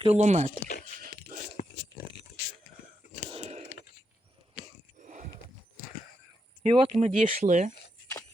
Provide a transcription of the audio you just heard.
Кілометр. І от ми дійшли.